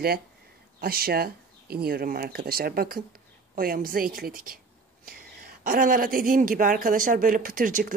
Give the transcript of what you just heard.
Aşağı iniyorum arkadaşlar. Bakın oyamızı ekledik. Aralara dediğim gibi arkadaşlar böyle pıtırcıklı.